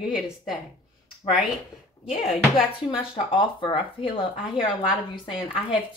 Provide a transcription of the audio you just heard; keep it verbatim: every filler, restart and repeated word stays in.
You're here to stay, right? Yeah, you got too much to offer. I feel, I hear a lot of you saying, I have